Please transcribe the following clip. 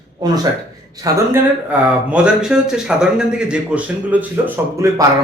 59। সাধারণ জ্ঞানের মজার বিষয় হচ্ছে সাধারণ জ্ঞান থেকে যে কোশ্চেনগুলো ছিল সবগুলোই পারার।